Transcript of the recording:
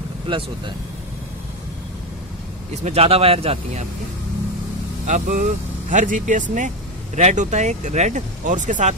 Plus होता है। इसमें ज़्यादा वायर जाती हैं आपकी। अब हर जीपीएस में रेड होता है, एक रेड, और उसके साथ।